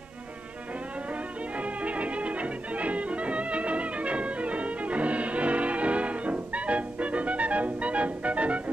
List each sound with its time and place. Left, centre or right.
1.6 s music: right